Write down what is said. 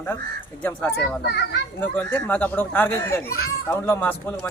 Exams రాసేవాళ్ళం. ఎందుకంటే మాకు అప్పుడు ఒక టార్గెట్ ఉండేది. టౌన్లో మా స్కూల్కి.